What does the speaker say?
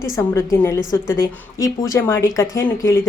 ಸಮೃದ್ಧಿ ನೆಲೆಸುತ್ತದೆ. ಈ ಪೂಜೆ ಮಾಡಿ ಕಥೆಯನ್ನು ಕೇಳಿದರೆ.